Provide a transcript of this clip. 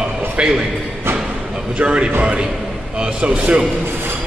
Or failing majority party so soon.